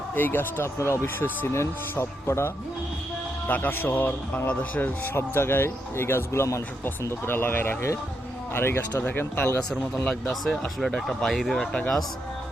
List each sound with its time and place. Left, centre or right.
0.2 s speech: left
3.4 s speech: left
10.8 s speech: centre